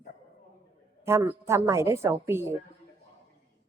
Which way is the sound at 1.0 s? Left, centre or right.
Centre.